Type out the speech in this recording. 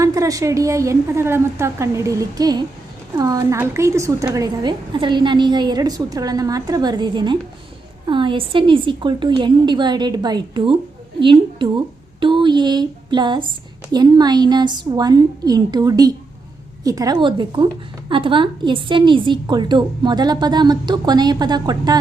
ಸಮಾಂತರ ಶ್ರೇಣಿಯ ಎನ್ ಪದಗಳ ಮೊತ್ತ ಕಂಡುಹಿಡಿಯಲಿಕ್ಕೆ ನಾಲ್ಕೈದು ಸೂತ್ರಗಳಿದ್ದಾವೆ. ಅದರಲ್ಲಿ ನಾನೀಗ ಎರಡು ಸೂತ್ರಗಳನ್ನು ಮಾತ್ರ ಬರೆದಿದ್ದೇನೆ. Sn is equal to n divided by two into two a plus n minus one into d, ಈ ಥರ ಓದಬೇಕು. ಅಥವಾ Sn is equal to ಮೊದಲ ಪದ ಮತ್ತು ಕೊನೆಯ ಪದ ಕೊಟ್ಟಾಗ.